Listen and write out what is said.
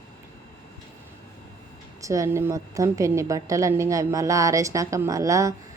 చూడండి మొత్తం పెన్ని బట్టలు అన్నీ అవి మళ్ళీ ఆరేసినాక మళ్ళీ.